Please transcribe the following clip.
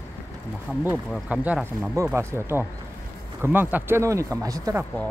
한번 먹어봐, 감자라서 막 먹어봤어요. 또 금방 딱 쪄 놓으니까 맛있더라고.